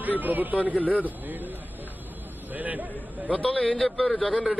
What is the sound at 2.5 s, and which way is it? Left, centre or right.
Speech, right.